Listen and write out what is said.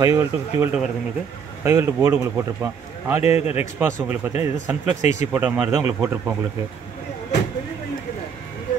5 volt 50 volt வருது உங்களுக்கு. 5 volt board உங்களுக்கு போட்டிருப்போம். ஆடியோ ரெக்ஸ்பாஸ் உங்களுக்கு பார்த்தீங்கன்னா இது சன்ஃப்ளெக்ஸ் ஐசி போட்ட மாதிரி தான் உங்களுக்கு போட்டிருப்போம் உங்களுக்கு.